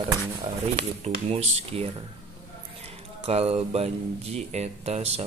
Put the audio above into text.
Sareng ari itu muskir. Kal banji eta.